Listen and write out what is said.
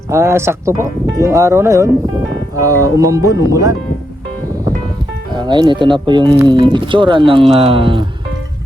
Sakto po yung araw na yon, umambon, umulan. Ngayon ito na po yung itsura ng